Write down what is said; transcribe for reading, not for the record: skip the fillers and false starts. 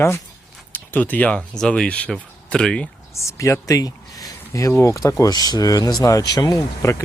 Тут я залишив 3 з 5 гілок. Також не знаю чому.